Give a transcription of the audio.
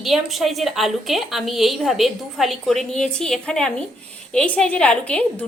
Medium সাইজের আলুকে আমি এইভাবে দু ফালি করে নিয়েছি। এখানে আমি এই সাইজের আলুকে।